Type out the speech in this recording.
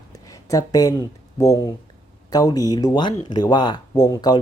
จะเป็นวงเกาหลีล้วนหรือว่าวงเกา